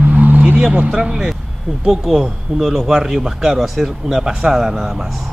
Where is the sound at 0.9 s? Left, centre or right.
Centre.